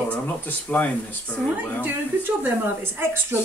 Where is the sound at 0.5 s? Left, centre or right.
Centre.